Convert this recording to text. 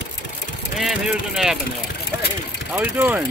And here's an Abenab. How are you doing?